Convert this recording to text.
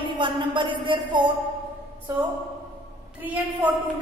Only one number is there, 4. So 3 and 4, 2.